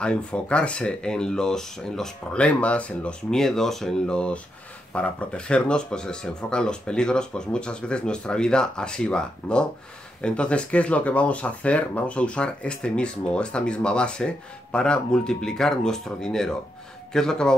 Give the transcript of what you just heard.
enfocarse en los problemas, en los miedos, para protegernos, pues se enfocan los peligros, pues muchas veces nuestra vida así va, ¿no? Entonces, ¿qué es lo que vamos a hacer? Vamos a usar esta misma base para multiplicar nuestro dinero. ¿Qué es lo que vamos